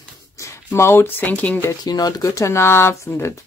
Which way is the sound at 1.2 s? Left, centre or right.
Left.